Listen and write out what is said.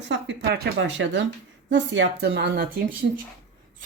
Ufak bir parça başladım. Nasıl yaptığımı anlatayım. Şimdi.